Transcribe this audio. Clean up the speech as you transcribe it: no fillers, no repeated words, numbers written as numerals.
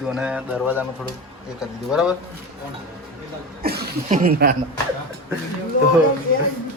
અને દરવાજાનું થોડુંક એ કરી દીધું, બરાબર? ના ના. તો.